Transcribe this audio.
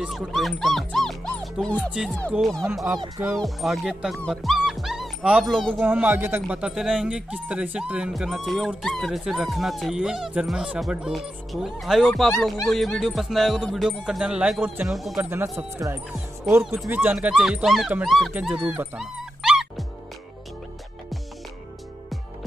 इसको ट्रेन करना चाहिए। तो उस चीज़ को हम आपको आगे तक आप लोगों को हम आगे तक बताते रहेंगे किस तरह से ट्रेन करना चाहिए और किस तरह से रखना चाहिए German shepherd dogs को। I hope आप लोगों को ये वीडियो पसंद आएगा तो वीडियो को कर देना लाइक और चैनल को कर देना सब्सक्राइब। और कुछ भी जानकारी चाहिए तो हमें कमेंट करके ज़रूर बताना।